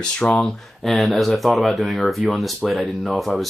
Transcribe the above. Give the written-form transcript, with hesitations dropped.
Strong, and as I thought about doing a review on this blade, I didn't know if I was